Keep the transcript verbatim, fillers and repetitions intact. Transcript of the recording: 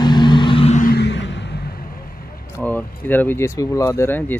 और इधर अभी जे सी बी बुला दे रहे हैं।